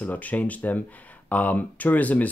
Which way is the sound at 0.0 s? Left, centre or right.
Left.